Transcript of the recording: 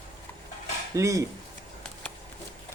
รีบ